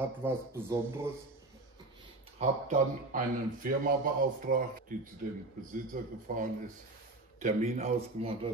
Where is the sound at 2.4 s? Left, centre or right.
Right.